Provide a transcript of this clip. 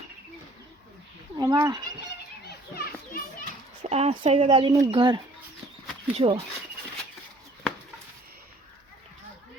એમાં આ સરિતા દાદીનું ઘર જો.